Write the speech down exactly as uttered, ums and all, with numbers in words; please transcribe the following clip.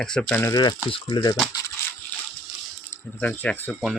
একশো পনেরোর এক পিস খুলে দেখা। এটা থাকছে একশো পনেরো।